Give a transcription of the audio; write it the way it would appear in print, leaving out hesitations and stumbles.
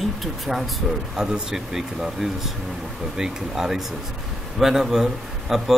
Need to transfer other state vehicle or reregistration of a vehicle arises whenever a